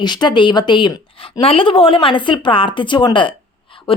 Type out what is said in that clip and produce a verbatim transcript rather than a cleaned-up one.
ഇഷ്ടദൈവത്തെയും നല്ലതുപോലെ മനസ്സിൽ പ്രാർത്ഥിച്ചുകൊണ്ട്.